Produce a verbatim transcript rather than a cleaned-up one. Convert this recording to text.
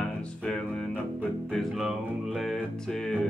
Eyes filling up with these lonely tears.